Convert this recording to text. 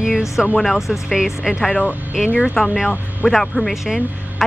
Use someone else's face and title in your thumbnail without permission. I